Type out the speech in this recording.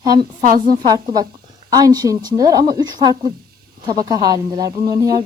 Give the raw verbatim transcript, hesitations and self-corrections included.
Hem fazlın farklı, bak aynı şeyin içindeler ama üç farklı tabaka halindeler. Bunların her